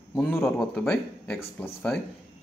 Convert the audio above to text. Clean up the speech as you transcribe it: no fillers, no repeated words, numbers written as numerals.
360 by x plus 5.